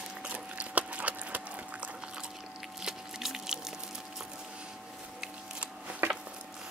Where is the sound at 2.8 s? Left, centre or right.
Centre.